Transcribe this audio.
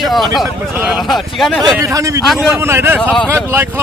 थिगानो। बिथांनि भिडिअखौ बयबो नायदो, साबस्क्राइब, लाइक।